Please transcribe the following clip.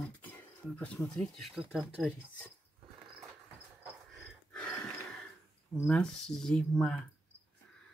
Вы посмотрите, что там творится. У нас зима.